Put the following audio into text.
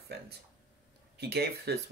He gave his